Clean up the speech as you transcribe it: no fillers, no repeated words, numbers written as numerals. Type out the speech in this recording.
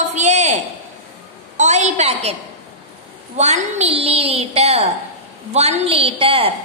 Of a oil packet, 1 milliliter, 1 liter.